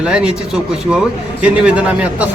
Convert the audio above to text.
आहे आणि याची चौकशी व्हावी, हे निवेदन आम्ही आत्ता.